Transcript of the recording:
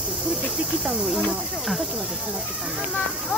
これ出てきたの今、さっきまで閉まってたの。